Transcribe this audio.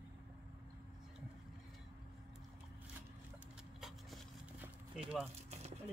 이리 와. 빨리.